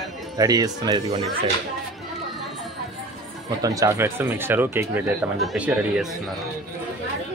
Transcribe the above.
Ready చేస్తున్నారు. ఇదిగోండి ఇటు సైడ్ మొత్తం chocolates, mixture, cake పెట్టేద్దామని చెప్పేసి రెడీ చేస్తున్నారు.